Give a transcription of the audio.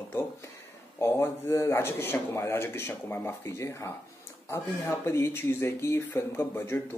तो और राजा कृष्णा कुमार माफ़ कीजिए, हाँ। अब यहाँ पर ये चीज़ है कि फिल्म का बजट।